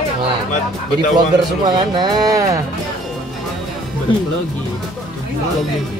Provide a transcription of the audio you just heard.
Nah, jadi vlogger semua kan. Nah. Bervlogging. Vlogging.